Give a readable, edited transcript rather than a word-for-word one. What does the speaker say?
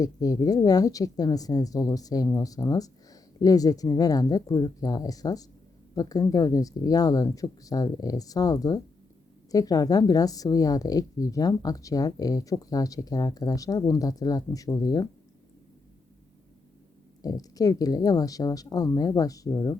Ekleyebilir veya hiç eklemeseniz de olur sevmiyorsanız. Lezzetini veren de kuyruk yağı esas. Bakın gördüğünüz gibi yağlarını çok güzel saldı. Tekrardan biraz sıvı yağ da ekleyeceğim. Akciğer çok yağ çeker arkadaşlar. Bunu da hatırlatmış olayım. Evet, kevgirle yavaş yavaş almaya başlıyorum.